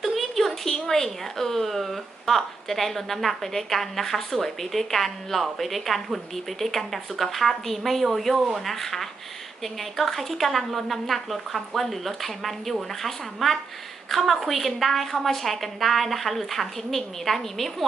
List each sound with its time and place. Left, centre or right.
0.0 s a woman's voice: centre